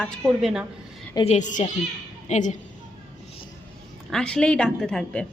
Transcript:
কাজ করবে না। এই যে এসছে এখন, এই যে আসলেই ডাকতে থাকবে।